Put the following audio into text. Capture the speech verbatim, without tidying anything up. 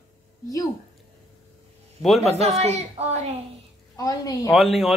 You. बोल मत ना उसको। और है। ऑल नहीं। ऑल नहीं, ऑल।